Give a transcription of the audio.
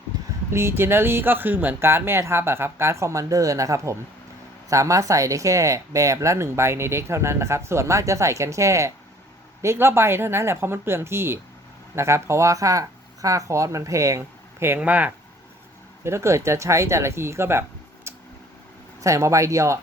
Legendary ก็คือเหมือนการ์ดแม่ทัพอะครับ การ์ด commander นะครับผม สามารถใส่ได้แค่แบบละ1ใบใน deck เท่านั้นนะครับ ส่วนมากจะใส่กันแค่ deck ละใบเท่านั้นแหละเพราะมันเปลืองที่นะครับ เพราะว่าค่า cost มันแพงแพงมาก คือถ้าเกิดจะใช้แต่ละทีก็แบบ ใส่มาใบเดียวอะ